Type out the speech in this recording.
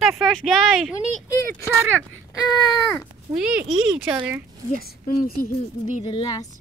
Our first guy. We need to eat each other. We need to eat each other. Yes, we need to see who will be the last.